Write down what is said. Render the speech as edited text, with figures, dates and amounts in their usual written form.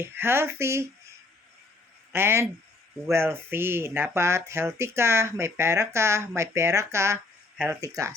Healthy and wealthy. Dapat healthy ka, may pera ka, may pera ka, healthy ka.